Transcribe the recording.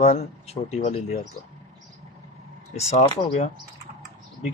छोटी वाली लेयर को। ये साफ़ हो गया। अभी।